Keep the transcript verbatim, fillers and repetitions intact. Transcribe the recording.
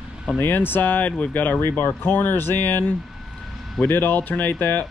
On the inside, we've got our rebar corners in. We did alternate that.